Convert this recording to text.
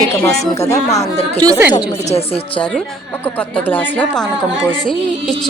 మాసం కదా, మా అందరికీ కూడా చలిమిడి చేసి ఇచ్చారు. ఒక కొత్త గ్లాసులో పానకం పోసి ఇచ్చారు.